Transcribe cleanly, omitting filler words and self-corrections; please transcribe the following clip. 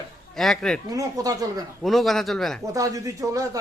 এক রেট। কোনো কথা চলবে না। কোনো কথা চলবে না। কথা যদি চলে।